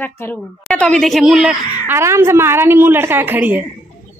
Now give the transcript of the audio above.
करूँ। तो अभी देखिए मुँह आराम से महारानी मुँह लटका खड़ी है।